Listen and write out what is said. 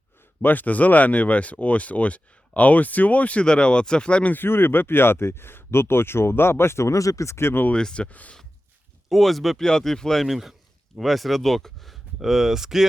Бачите, зелений весь, ось, ось. А ось ці всі дерева, це Флемінг Ф'юрі B5 доточував. Да? Бачите, вони вже підскинули листя. Ось B5 Флемінг, весь рядок скинув.